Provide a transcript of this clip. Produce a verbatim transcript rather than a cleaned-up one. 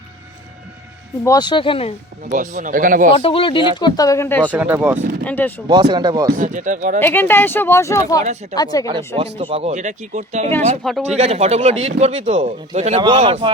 বসো এখানে। বস এখানে, বস। ফটোগুলো ডিলিট করতে হবে, এখানটা এসো। বস এখানটায় বস। এখানটা এসো। বস এখানটায় বস। যেটা করার এখানটা এসো, বসো। আচ্ছা, এখানে এসো, আরে বস তো পাগল। যেটা কি করতে হবে এখানে এসো, ফটোগুলো। ঠিক আছে, ফটোগুলো ডিলিট করবি তো, তো এখানে বস।